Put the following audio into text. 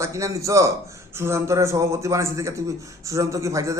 কিনা নিছ? সুশান্তরের সভাপতি বানাইছে দেখে তুমি সুশান্ত কি ফাইজা?